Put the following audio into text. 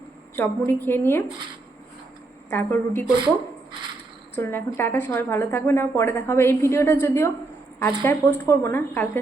Chop মুড়ি খেয়ে নিয়ে তারপর রুটি করবো। চলুন এখন টাটা, সবাই ভালো থাকবেন, আবার পরে দেখা হবে। এই ভিডিওটা যদিও আজকে আর পোস্ট করবো না, কালকে।